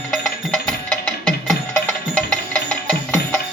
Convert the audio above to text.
(no speech)